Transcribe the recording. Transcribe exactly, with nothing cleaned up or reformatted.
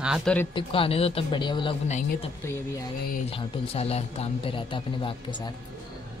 हाँ तो ऋतिक को आने दो, तब बढ़िया व्लॉग बनाएंगे। तब तो ये भी आ गया, ये झाटुल साला काम पे रहता है अपने बाप के साथ।